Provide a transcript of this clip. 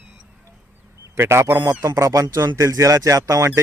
పిఠాపురం మొత్తం ప్రపంచం తెలిసేలా చేస్తామంటే.